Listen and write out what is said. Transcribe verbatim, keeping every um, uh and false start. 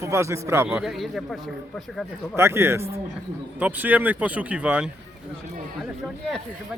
Poważnych sprawach. Idę, idę poszukać, poszukać tego. Tak jest. To przyjemnych poszukiwań. Ale to nie jest, chyba.